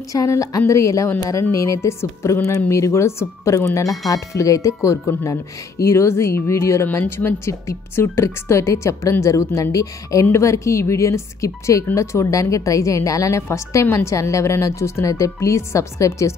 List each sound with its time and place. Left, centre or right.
0.1 s a woman's voice: left